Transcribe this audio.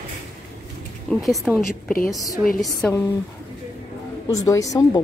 Em questão de preço, os dois são bons.